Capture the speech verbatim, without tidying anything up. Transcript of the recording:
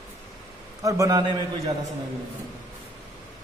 और बनाने में कोई ज़्यादा समय भी नहीं लगता।